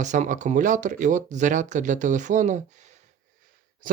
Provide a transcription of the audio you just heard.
Сам акумулятор і от зарядка для телефона.